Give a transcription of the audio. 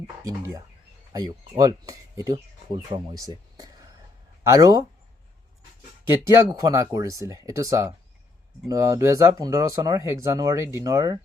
India আয়োগ হ'ল। এইটো ফুল ফৰ্ম হৈছে। আৰু কেতিয়া ঘোষণা কৰিছিলে এইটো চা, 2015 চনৰ 1 জানুৱাৰী দিনৰ।